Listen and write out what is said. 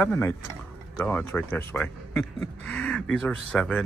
Oh, it's right there, Sway. These are 7.